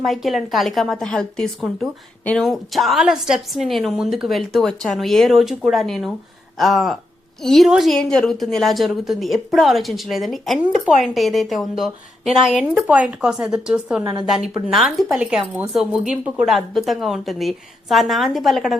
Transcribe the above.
Michael and Kalikamata help తీసుకుంటూ నేను చాలా స్టెప్స్ని నేను ముందుకు వెళ్తూ వచ్చాను. ఏ రోజు కూడా నేను ఈ రోజు ఏం జరుగుతుంది, ఎలా జరుగుతుంది ఎప్పుడూ ఆలోచించలేదండి. ఎండ్ పాయింట్ ఏదైతే ఉందో నేను ఆ ఎండ్ పాయింట్ కోసం ఎదురు చూస్తూ ఉన్నాను. దాన్ని ఇప్పుడు నాంది పలికాము. సో ముగింపు కూడా అద్భుతంగా ఉంటుంది. సో ఆ నాంది పలకడం.